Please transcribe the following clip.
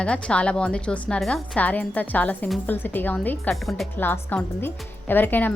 చాలా బాగుంది. చూస్తున్నారుగా, శారీ అంతా చాలా సింపుల్ సిటీగా ఉంది. కట్టుకుంటే క్లాస్గా ఉంటుంది. ఎవరికైనా.